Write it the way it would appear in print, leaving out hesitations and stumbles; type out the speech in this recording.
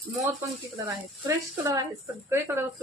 मोरपंखी colour आहे, fresh colour आहे, सगळे कलर.